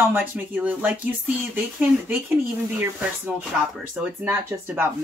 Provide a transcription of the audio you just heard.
So much, MickyLoo. Like you see, they can even be your personal shopper. So it's not just about